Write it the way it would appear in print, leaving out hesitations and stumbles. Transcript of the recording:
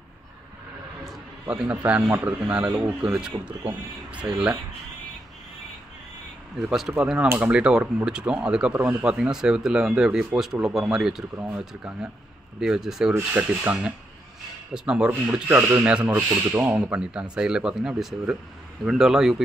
பார்த்திங்கன்னா ஃபேன் மாட்டுறதுக்கு மேலே ஊக்கு வச்சு கொடுத்துருக்கோம் சைடில். இது ஃபஸ்ட்டு பார்த்திங்கன்னா நம்ம கம்ப்ளீட்டாக ஒர்க் முடிச்சிட்டோம். அதுக்கப்புறம் வந்து பார்த்திங்கன்னா செவுத்துல வந்து அப்படியே போஸ்ட் உள்ளே போகிற மாதிரி வச்சுருக்காங்க. அப்படியே வச்சு செவுரு வச்சு கட்டியிருக்காங்க. ஃபஸ்ட் நம்ம ஒர்க் முடிச்சுட்டு அடுத்தது மேசன் ஒர்க் கொடுத்துட்டோம், அவங்க பண்ணிட்டாங்க. சைடில் பார்த்திங்கன்னா அப்படியே செவுரு விண்டோலாம் யூபி.